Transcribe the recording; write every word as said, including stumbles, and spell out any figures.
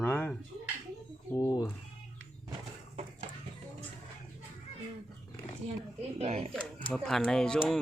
Ô. Và phản này dung.